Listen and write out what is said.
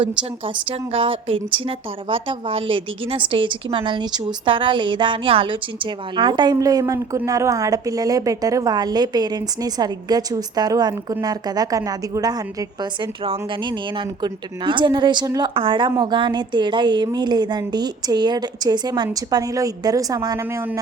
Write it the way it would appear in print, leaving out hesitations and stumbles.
కొంచెం కష్టంగా పెంచిన తర్వాత వాళ్ళు ఎదిగిన స్టేజ్కి మనల్ని చూస్తారా లేదా అని ఆలోచించేవాళ్ళు. ఆ టైంలో ఏమనుకున్నారు, ఆడపిల్లలే బెటర్, వాళ్ళే పేరెంట్స్ని సరిగ్గా చూస్తారు అనుకున్నారు కదా. కానీ అది కూడా 100% రాంగ్ అని నేను అనుకుంటున్నా. ఈ జనరేషన్లో ఆడ మొగ అనే తేడా ఏమీ లేదండి. చేసే మంచి పనిలో ఇద్దరు సమానమే ఉన్నారు.